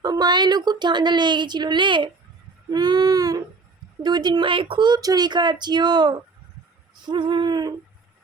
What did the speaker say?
মায়েরও খুব ঠান্ডা লেগে গেছিলো লে। দুদিন মায়ের খুব শরীর খারাপ ছিল। হুম।